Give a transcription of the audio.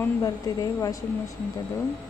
ಬರ್ತಿದೆ washing machine.